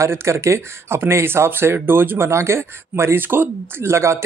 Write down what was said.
करके अपने हिसाब से डोज बना के मरीज को लगाते।